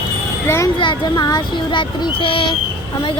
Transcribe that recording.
Friends, આજે મહાશિવરાત્રિ છે. અમે.